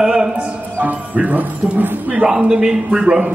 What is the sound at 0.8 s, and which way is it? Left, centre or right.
Speech, right.